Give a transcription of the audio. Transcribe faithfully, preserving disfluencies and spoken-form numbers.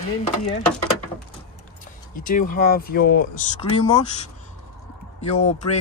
And in here, you do have your screen wash, your brake.